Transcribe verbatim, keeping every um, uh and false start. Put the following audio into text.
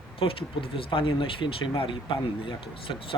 Kościół pod wezwaniem Najświętszej Marii Panny jako